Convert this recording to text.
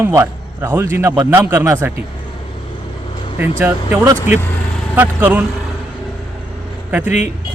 वारंवार राहुलजींना बदनाम करण्यासाठी त्यांच्या तेवढंच क्लिप कट करून काहीतरी.